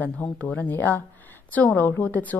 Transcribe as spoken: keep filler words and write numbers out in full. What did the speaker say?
Kan hawng tur a ni a, chung rohlu te chu.